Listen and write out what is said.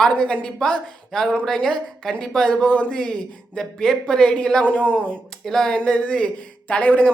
பாருங்கள். கண்டிப்பாக யாரும் கவலைப்படாதீங்க. கண்டிப்பாக இது போக வந்து இந்த பேப்பர் ஐடியெல்லாம் கொஞ்சம் எல்லாம் என்ன இது தலைவருங்க.